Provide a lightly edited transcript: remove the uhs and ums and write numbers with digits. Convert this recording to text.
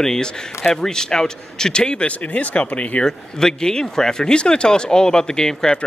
Companies have reached out to Tavis and his company here, the Game Crafter, and he's going to tell us all about the Game Crafter,